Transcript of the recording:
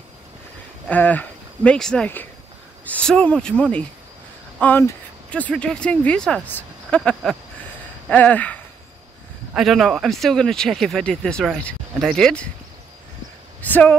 Makes like so much money on just rejecting visas. I don't know. I'm still going to check if I did this right. And I did. So.